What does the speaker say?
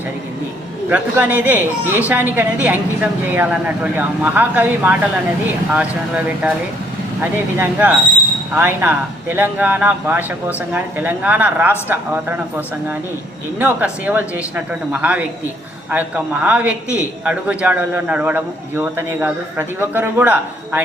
జరిగింది. బ్రతుకు అనేది దేశానికి అనేది అంకితం చేయాలన్నటువంటి ఆ మహాకవి మాటలు అనేది ఆచరణలో పెట్టాలి. అదేవిధంగా ఆయన తెలంగాణ భాష కోసం కానీ, తెలంగాణ రాష్ట్ర అవతరణ కోసం కానీ ఎన్నో ఒక సేవలు చేసినటువంటి మహా వ్యక్తి. ఆ యొక్క మహా వ్యక్తి అడుగుజాడల్లో నడవడం యువతనే కాదు, ప్రతి ఒక్కరు కూడా ఆయన.